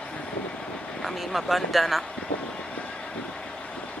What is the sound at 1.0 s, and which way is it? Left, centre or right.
Speech, centre.